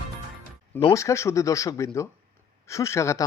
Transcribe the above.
নমস্কার শুধু দর্শকবৃন্দ, সুস্বাগতম।